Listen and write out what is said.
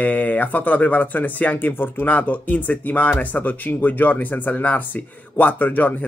Ha fatto la preparazione, si è anche infortunato in settimana, è stato 5 giorni senza allenarsi, 4 giorni.